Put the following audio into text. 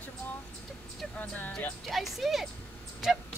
Wall? Or on the Yeah. I see it. Yep.